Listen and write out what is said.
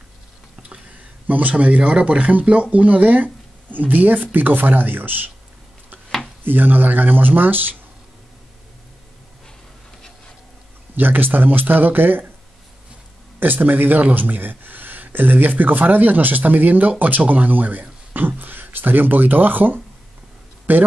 Vamos a medir ahora, por ejemplo, uno de 10 picofaradios. Y ya no alargaremos más, ya que está demostrado que este medidor los mide. El de 10 picofaradios nos está midiendo 8,9. Estaría un poquito bajo, pero